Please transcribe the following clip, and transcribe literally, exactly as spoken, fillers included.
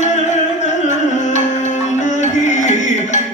नहीं।